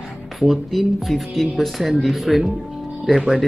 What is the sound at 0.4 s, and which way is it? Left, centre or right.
Speech, centre.